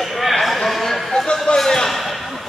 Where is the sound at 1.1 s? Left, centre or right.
Left.